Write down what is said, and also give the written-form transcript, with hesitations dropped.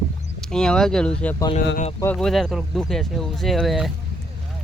અહીંયા વાગેલું છે, પણ પગ વધારે થોડુંક દુખે છે એવું છે હવે.